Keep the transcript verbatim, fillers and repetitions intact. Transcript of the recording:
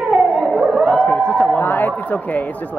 Oh, it's good. It's just that one line. Nah, it, it's okay. It's just like.